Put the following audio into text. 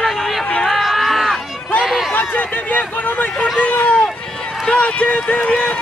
¡Vamos, cachete viejo, no me contigo! ¡Cachete viejo!